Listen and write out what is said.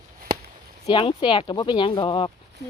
เสียงแสกก็บ่เป็นหยังดอก